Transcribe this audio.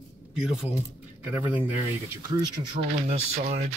Beautiful. Got everything there. You got your cruise control on this side.